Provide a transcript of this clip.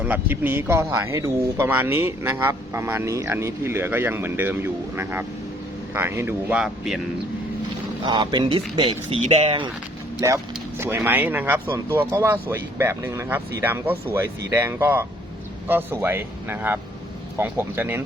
ำหรับคลิปนี้ก็ถ่ายให้ดูประมาณนี้นะครับ ประมาณนี้อันนี้ที่เหลือก็ยังเหมือนเดิมอยู่นะครับ ถ่ายให้ดูว่าเปลี่ยน เป็นดิสเบรกสีแดงแล้วสวยไหมนะครับ ส่วนตัวก็ว่าสวยอีกแบบหนึ่งนะครับ สีดำก็สวย สีแดง ก็สวยนะครับ ของผมจะเน้น